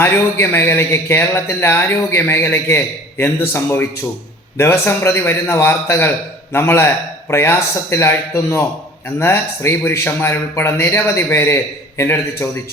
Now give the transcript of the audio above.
ആരോഗ്യ മേഖലയ്ക്ക്, കേരളത്തിൻ്റെ ആരോഗ്യ മേഖലയ്ക്ക് എന്ത് സംഭവിച്ചു? ദിവസം പ്രതി വരുന്ന വാർത്തകൾ നമ്മളെ പ്രയാസത്തിലാഴ്ത്തുന്നു എന്ന് സ്ത്രീ പുരുഷന്മാരുൾപ്പെടെ നിരവധി പേര് എൻ്റെ അടുത്ത് ചോദിച്ചു.